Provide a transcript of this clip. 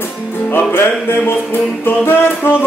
Aprendemos juntos de todo.